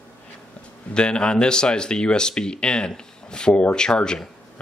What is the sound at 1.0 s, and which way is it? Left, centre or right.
Speech, left.